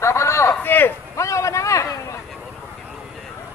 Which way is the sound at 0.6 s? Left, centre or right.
Left.